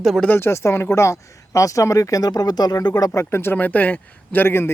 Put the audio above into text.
విడుదల చేస్తామని కూడా రాష్ట్ర మరియు కేంద్ర ప్రభుత్వాలు రెండు కూడా ప్రకటించడం అయితే జరిగింది.